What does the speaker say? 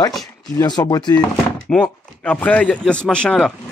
Qui vient s'emboîter. Bon, après, il y a ce machin là.